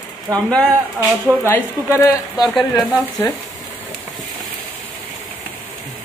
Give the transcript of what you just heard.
তো আমরা রাইস কুকারে তরকারি রান্না হচ্ছে।